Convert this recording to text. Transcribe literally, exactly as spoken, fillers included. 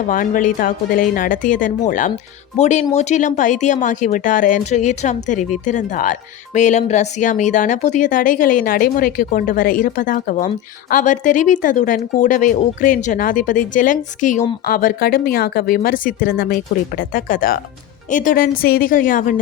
வான்வழி தாக்குதலை நடத்தியதன் மூலம் புடின் முற்றிலும் பைத்தியமாகிவிட்டார் என்று ட்ரம்ப் தெரிவித்திருந்தார். மேலும் ரஷ்யா மீதான புதிய தடைகளை நடைமுறைக்கு கொண்டு வர இருப்பதாகவும் அவர் தெரிவித்ததுடன் கூடவே உக்ரைன் ஜனாதிபதி ஜெலன்ஸ்கியும் அவர் கடுமையாக விமர்சித்திருந்தமை குறிப்பிடத்தக்கது. இத்துடன் செய்திகள் யாவும்.